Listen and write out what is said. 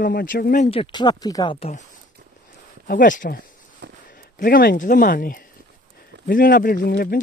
Maggiormente trafficata. A questo, praticamente domani, 21 aprile 2024.